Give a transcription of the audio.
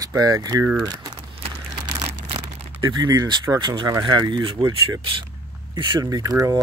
Bag here. If you need instructions on how to use wood chips, you shouldn't be grilling.